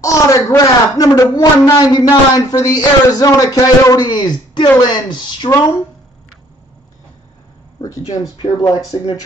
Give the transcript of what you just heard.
Autograph number to 199 for the Arizona Coyotes, Dylan Strome. Rookie Gems Pure Black Signature.